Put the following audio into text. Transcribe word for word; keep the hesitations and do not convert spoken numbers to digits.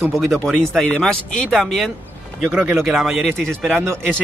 Un poquito por Insta y demás. Y también, yo creo que lo que la mayoría estáis esperando es